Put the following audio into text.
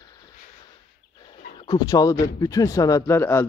Kupçalıdır. Bütün sənədlər əldə.